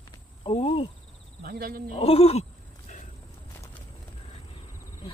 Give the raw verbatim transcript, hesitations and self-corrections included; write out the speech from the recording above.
오, 많이 달렸네. 오.